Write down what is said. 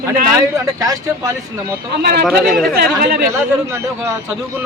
అంటే నాయుడు అంటే క్యాస్ట్ పాలిస్తుందా మొత్తం? మరి అట్లనే ఉంది సార్ ఇవాళ అంటే ఇప్పుడు ఎలా జరుగుతుందంటే ఒక చదువుకున్న.